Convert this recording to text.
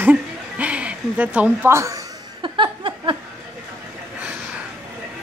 你的同胞。